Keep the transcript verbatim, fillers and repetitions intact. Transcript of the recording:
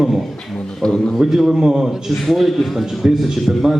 Виділимо число якесь там, чи десять, чи п'ятнадцять.